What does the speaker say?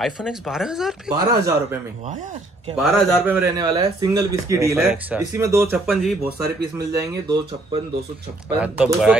iPhone X 12,000 रुपए? 12,000 रुपए में। वाह यार, क्या 12,000 रुपए में रहने वाला है, सिंगल पीस की डील है। iPhone X। इसी में 256 GB बहुत सारे पीस मिल जाएंगे, 256, 256, तो